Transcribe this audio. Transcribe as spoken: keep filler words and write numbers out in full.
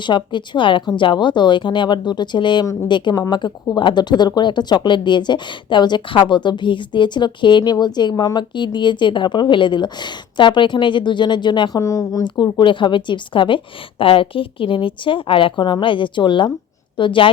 সব কিছু। আর এখন যাব। তো এখানে আবার দুটো ছেলে দেখে মামাকে খুব আদর টাদর করে একটা চকলেট দিয়েছে, তা বলছে খাবো। তো ভিক্স দিয়েছিল, খেয়ে নিয়ে বলছে মামা কী দিয়েছে, তারপর ফেলে দিল। তারপর এখানে এই যে দুজনের জন্য এখন কুরকুরে খাবে, চিপস খাবে, তাই আর কি কিনে নিচ্ছে। আর এখন আমরা এই যে চললাম। তো যাই।